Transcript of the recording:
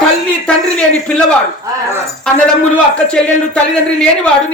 తల్లి తండ్రి లేని పిల్లవాడు, అన్నదమ్ములు అక్క చెల్లెళ్ళు తల్లిదండ్రి లేనివాడు.